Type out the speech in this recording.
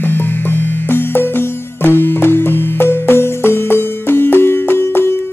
(no speech)